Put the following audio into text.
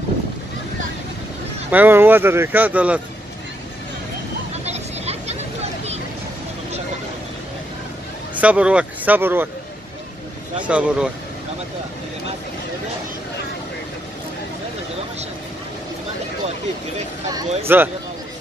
Майван вадаре, ка далат. صبر وک، صبر وک. صبر وک. За.